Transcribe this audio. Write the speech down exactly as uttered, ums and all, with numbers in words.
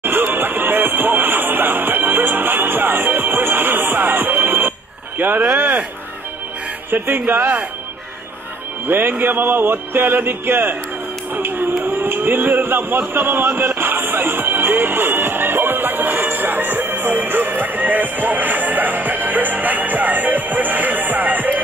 Look like a passport style. Fresh paint job, fresh inside. क्या रे செட்டிங்கா? வேங்கிய மாமா ஒத்தையில நிக்க தில் இருந்தா மொத்தமா வாங்கல. I say, yeah, good. Rolling like a big shot. Look like a passport style. Fresh paint job, fresh inside.